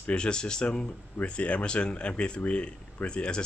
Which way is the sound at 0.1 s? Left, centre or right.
Centre.